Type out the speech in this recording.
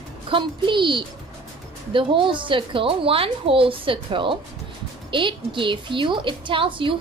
Complete the whole circle, one whole circle, it tells you.